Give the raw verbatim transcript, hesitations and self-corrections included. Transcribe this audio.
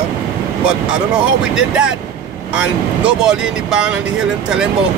But I don't know how we did that. And nobody in the barn on the hill and tell him about.